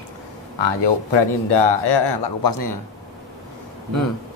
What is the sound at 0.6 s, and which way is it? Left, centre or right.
Speech, left.